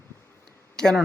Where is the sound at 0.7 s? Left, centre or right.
Centre.